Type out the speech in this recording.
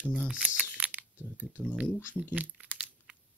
У нас так, это наушники.